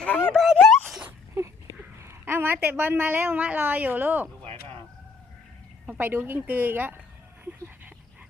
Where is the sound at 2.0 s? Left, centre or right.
Right.